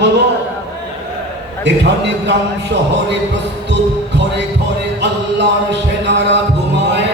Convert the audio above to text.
বলবো। এখানে গ্রাম শহরে প্রস্তুত, ঘরে ঘরে আল্লাহর সেনারা ঘুমায়।